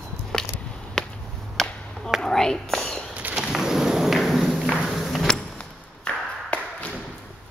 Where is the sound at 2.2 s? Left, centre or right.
Centre.